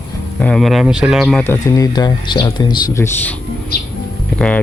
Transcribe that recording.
Maraming salamat, Ate Nida, sa ating Grace.